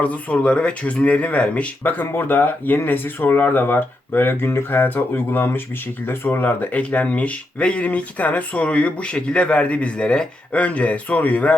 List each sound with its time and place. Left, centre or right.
0.0 s speech: left
1.8 s speech: left